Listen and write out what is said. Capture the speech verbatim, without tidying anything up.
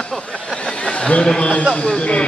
Red Alliance is going to.